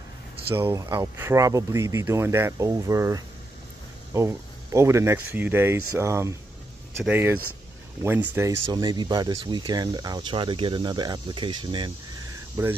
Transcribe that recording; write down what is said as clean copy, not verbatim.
So I'll probably be doing that over the next few days. Today is Wednesday, so maybe by this weekend I'll try to get another application in. But as